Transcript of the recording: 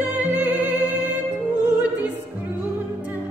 Tutti scrunte.